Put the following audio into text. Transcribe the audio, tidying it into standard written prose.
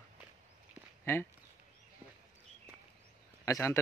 ᱦᱮᱸ? ᱟᱪᱪᱷᱟ, ᱦᱟᱱᱛᱮ᱾